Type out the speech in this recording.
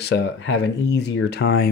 Have an easier time.